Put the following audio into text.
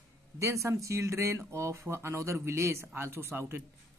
Then some children of another village also shouted.